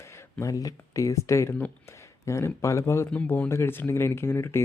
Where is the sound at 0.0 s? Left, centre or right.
Left.